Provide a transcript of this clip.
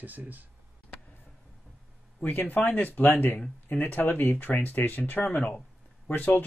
We can find this blending in the Tel Aviv train station terminal, where soldiers